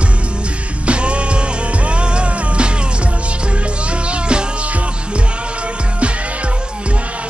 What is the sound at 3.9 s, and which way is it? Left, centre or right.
Music, right.